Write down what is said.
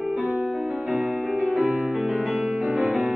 (no speech)